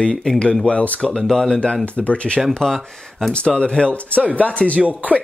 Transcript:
England, Wales, Scotland, Ireland and the British Empire style of hilt. So that is your quick